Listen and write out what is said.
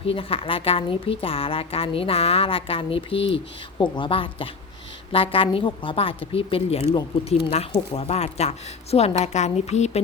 พี่นะคะ รายการนี้พี่จ๋ารายการนี้นะ รายการนี้พี่600 บาทจ้ะ รายการนี้600 บาทจ้ะพี่เป็นเหรียญหลวงปู่ทิมนะ600 บาทจ้ะส่วนรายการนี้พี่เป็น